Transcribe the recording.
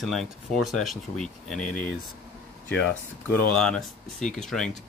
Length, 4 sessions per week, and it is just good old honest Seeka strength.